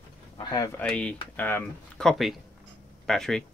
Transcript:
I have a copy battery.